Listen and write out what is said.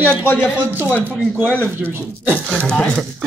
Jeg tror, jeg har fået to af en fucking Coelufusion.